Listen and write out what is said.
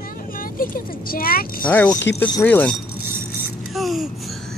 I don't know. I think it's a jack. All right, we'll keep it reeling.